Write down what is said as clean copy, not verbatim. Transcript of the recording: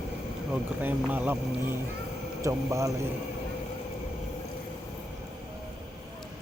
Program malam ni Combale.